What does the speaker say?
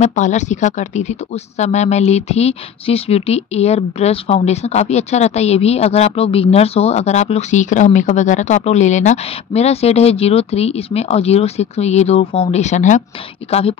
मैं पार्लर सीखा करती थी तो उस समय मैं ली थी Swiss Beauty air brush foundation. काफ़ी अच्छा रहता है ये भी। अगर आप लोग बिगनर्स हो, अगर आप लोग सीख रहे हो मेकअप वगैरह तो आप लोग ले लेना। मेरा शेड है 03 इसमें और 06 में ये दो फाउंडेशन है। ये काफ़ी।